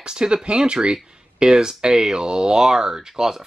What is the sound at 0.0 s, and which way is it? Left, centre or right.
Speech, right.